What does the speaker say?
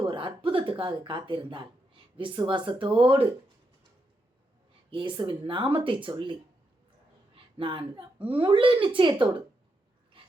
ஒரு அற்புதத்துக்காக காத்திருந்தால் விசுவாசத்தோடு இயேசுவின் நாமத்தை சொல்லி நான் முழு நிச்சயத்தோடு.